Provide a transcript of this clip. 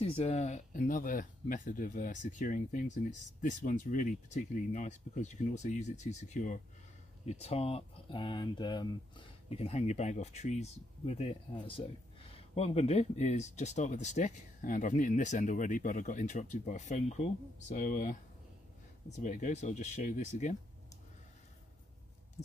This is another method of securing things, and this one's really particularly nice because you can also use it to secure your tarp, and you can hang your bag off trees with it. So what I'm going to do is just start with the stick, and I've neatened this end already, but I got interrupted by a phone call, so that's the way it goes. So I'll just show this again.